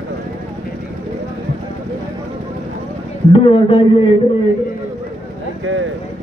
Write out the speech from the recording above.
Do or die raid.